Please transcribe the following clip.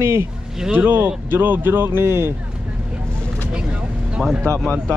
Nih, jeruk, jeruk, jeruk nih. Mantap, mantap.